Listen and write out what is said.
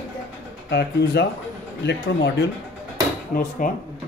CUSA electro module Noscon.